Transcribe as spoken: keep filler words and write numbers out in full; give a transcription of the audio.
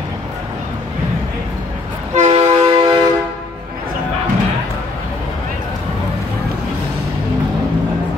(no speech)